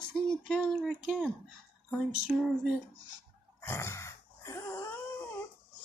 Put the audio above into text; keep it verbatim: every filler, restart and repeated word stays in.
See each other again. I'm sure of it.